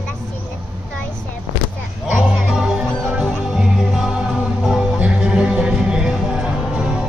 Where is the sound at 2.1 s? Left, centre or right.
Centre.